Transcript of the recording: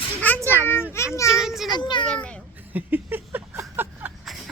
찍을지 안 찍을지는 모르겠네요.